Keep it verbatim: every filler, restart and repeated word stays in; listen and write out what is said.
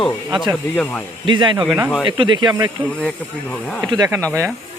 আচ্ছা। ডিজাইন হয়। ডিজাইন হবে না? হয়। একটু দেখি আমরা একটু। যেমন এই একটা প্রিন্ট হবে, হ্যাঁ। একটু দেখান না ভাইয়া।